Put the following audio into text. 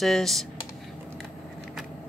Is.